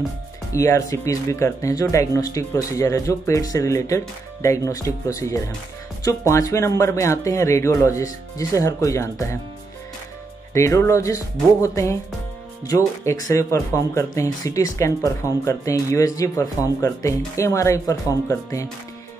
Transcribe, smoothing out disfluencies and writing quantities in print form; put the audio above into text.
ERCPs भी करते हैं, जो डायग्नोस्टिक प्रोसीजर है, जो पेट से related diagnostic procedure है। जो पांचवें नंबर में आते हैं रेडियोलॉजिस्ट, जिसे हर कोई जानता है। रेडियोलॉजिस्ट वो होते हैं जो x ray perform करते हैं, CT scan perform करते हैं, USG perform करते हैं, MRI perform करते हैं।